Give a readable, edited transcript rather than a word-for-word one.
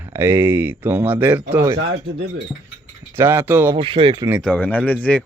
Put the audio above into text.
এই তোমাদের তো চা একটু দেবে? চা তো অবশ্যই একটু নিতে হবে, নাহলে যে।